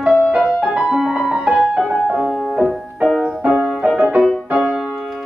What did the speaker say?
(no speech)